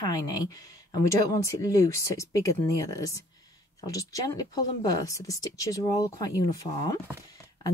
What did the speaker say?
Tiny, and we don't want it loose, so it's bigger than the others. So I'll just gently pull them both so the stitches are all quite uniform. And